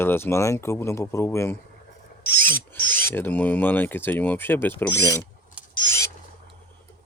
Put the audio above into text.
Зараз маленького будемо попробуємо. Я думаю, маленький це йому взагалі без проблем.